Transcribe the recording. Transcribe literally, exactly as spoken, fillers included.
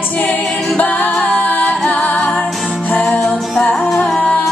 But I held fast.